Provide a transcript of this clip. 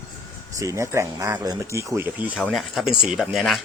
สีเนี้ยแกร่งมากเลยเมื่อกี้คุยกับพี่เขาเนี่ย ถ้าเป็นสีแบบเนี้ยนะ